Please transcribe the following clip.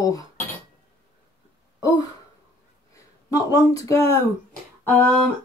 Oh, not long to go.